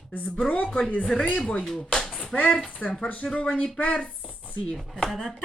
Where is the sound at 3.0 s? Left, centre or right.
Left.